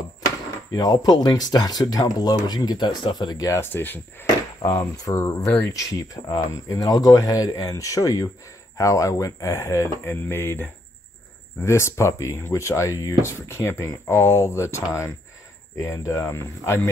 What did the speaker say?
You know, I'll put links down to it down below, but you can get that stuff at a gas station for very cheap. And then I'll go ahead and show you how I went ahead and made this puppy, which I use for camping all the time. And I